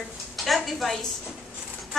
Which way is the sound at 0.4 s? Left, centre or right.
Centre.